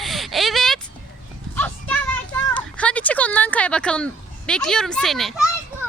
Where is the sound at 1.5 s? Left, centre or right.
Centre.